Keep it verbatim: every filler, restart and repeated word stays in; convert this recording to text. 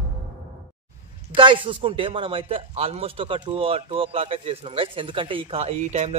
Guys చూసుకుంటే మనం అయితే ఆల్మోస్ట్ ఒక two two ఓ clock అయితే చేస్తున్నాం గైస్. ఎందుకంటే ఈ ఈ టైంలో.